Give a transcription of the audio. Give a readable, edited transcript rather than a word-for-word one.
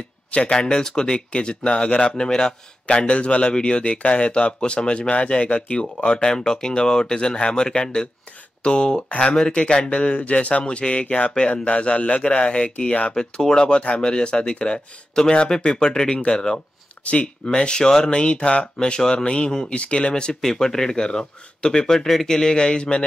Candles को देख के जितना, अगर आपने मेरा कैंडल्स वाला वीडियो देखा है तो आपको समझ में आ जाएगा कि what I am talking about is an hammer candle. तो हैमर के कैंडल जैसा मुझे एक यहाँ पे अंदाज़ा लग रहा है कि यहाँ पे थोड़ा बहुत हैमर जैसा दिख रहा है, तो मैं यहाँ पे पेपर ट्रेडिंग कर रहा हूँ। सी, मैं श्योर नहीं था, मैं श्योर नहीं हूँ, इसके लिए मैं सिर्फ पेपर ट्रेड कर रहा हूँ। तो पेपर ट्रेड के लिए गाइज मैंने